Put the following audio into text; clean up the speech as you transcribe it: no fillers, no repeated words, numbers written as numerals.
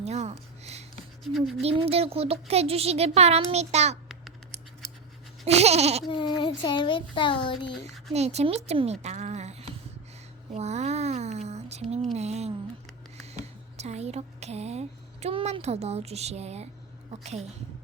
님들 구독해 주시길 바랍니다. 네, 재밌다, 우리. 네, 재밌습니다. 와, 재밌네. 자, 이렇게 좀만 더 넣어주시에요. 오케이.